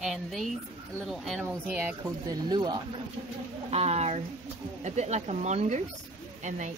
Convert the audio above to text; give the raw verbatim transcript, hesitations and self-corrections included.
And these little animals here called the luwak are a bit like a mongoose, and they